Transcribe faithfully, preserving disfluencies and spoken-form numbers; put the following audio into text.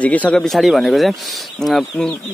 झिकिसके पछाडि भनेको चाहिँ।